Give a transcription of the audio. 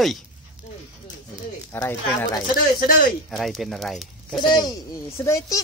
ย อะไรเป็นอะไร สะเดย สะเดย อะไรเป็นอะไร ก็สะเดย สะเดยติ